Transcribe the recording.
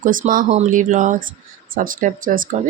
Kusma homely vlogs subscribe చేసుకోండి.